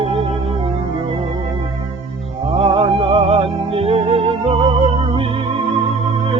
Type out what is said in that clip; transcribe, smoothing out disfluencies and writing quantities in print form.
하나님을.